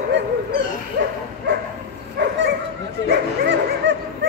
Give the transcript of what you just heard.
(no speech)